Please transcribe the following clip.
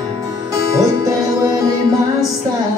Hoy te duele más tarde.